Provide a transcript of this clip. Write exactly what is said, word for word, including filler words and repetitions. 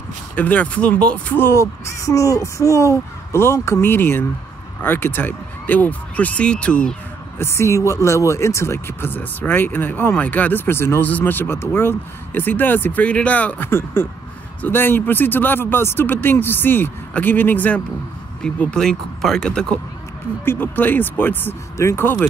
If they're a full, full, full, full blown comedian archetype, they will proceed to see what level of intellect you possess, right? And like, oh my God, this person knows this much about the world. Yes, he does. He figured it out. So then you proceed to laugh about stupid things you see. I'll give you an example. People playing park at the, co- people playing sports during COVID.